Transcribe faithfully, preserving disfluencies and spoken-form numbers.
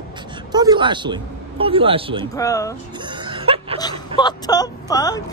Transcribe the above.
Bobby Lashley. Bobby Lashley. Bro. What the fuck?